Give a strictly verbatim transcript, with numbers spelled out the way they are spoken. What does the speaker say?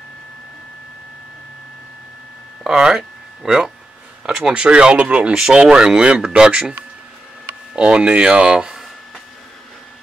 Alright, well, I just want to show you all a little bit on the solar and wind production on the uh,